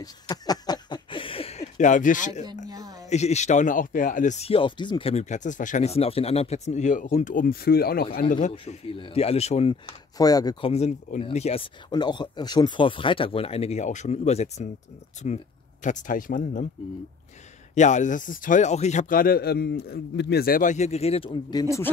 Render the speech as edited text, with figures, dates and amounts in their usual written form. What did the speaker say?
Ja, ich staune auch, wer alles hier auf diesem Campingplatz ist. Wahrscheinlich sind auf den anderen Plätzen hier rund um Vöhl auch noch andere, viele, ja. Die alle schon vorher gekommen sind und nicht erst. Und auch schon vor Freitag wollen einige hier auch schon übersetzen zum Platz Teichmann. Ne? Mhm. Ja, das ist toll. Auch ich habe gerade mit mir selber hier geredet und den Zuschauern.